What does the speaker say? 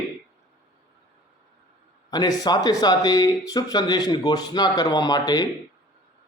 અને સાથે સાથે શુભ સંદેશની ઘોષણા કરવા માટે.